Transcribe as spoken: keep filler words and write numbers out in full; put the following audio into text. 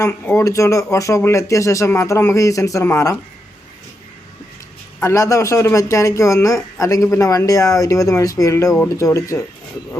ഓടിച്ചുകൊണ്ട് വർക്ക്ഷോപ്പിൽ എത്തിയ ശേഷം മാത്രം നമുക്ക് ഈ സെൻസർ മാറാം. അല്ലാത്ത പക്ഷം ഒരു മെക്കാനിക്ക് വന്ന്, അല്ലെങ്കിൽ പിന്നെ വണ്ടി ആ ഇരുപത് മൈൽ സ്പീഡിൽ ഓടിച്ച് ഓടിച്ച്.